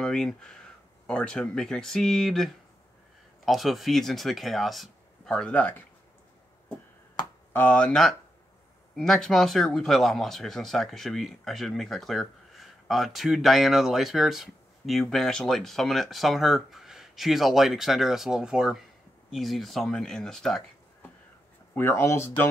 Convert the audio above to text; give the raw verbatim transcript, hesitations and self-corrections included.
I mean, or to make an Exceed. Also feeds into the Chaos part of the deck. Uh, not next monster. We play a lot of monsters in this deck. I should be. I should make that clear. Uh, two Diana the Light Spirits. You banish a light to summon it. Summon her. She's a light extender. That's level four. Easy to summon in this deck. We are almost done.